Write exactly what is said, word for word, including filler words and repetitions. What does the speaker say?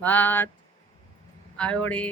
भात, आळोडे.